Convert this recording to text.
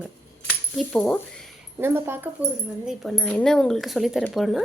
இப்போது நம்ம பார்க்க போகிறது வந்து, இப்போ நான் என்ன உங்களுக்கு சொல்லித்தர போகிறேன்னா,